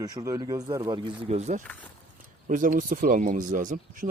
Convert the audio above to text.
Şurada ölü gözler var, gizli gözler. O yüzden bunu sıfır almamız lazım. Şunu